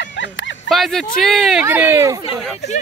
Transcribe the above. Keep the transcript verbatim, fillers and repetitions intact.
Faz o tigre!